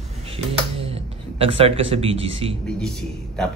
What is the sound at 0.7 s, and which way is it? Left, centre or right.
A man's voice, centre.